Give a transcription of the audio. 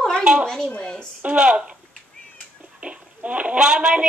Who are you anyways? Look. Why my